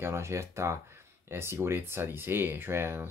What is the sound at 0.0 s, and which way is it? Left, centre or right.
Speech, right.